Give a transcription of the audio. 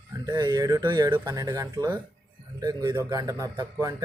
అంటే 7 to 7 12 గంటలు, అంటే ఇది ఒక గంటన్నర తక్కువ అంటే.